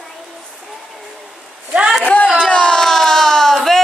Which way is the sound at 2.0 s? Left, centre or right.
Left.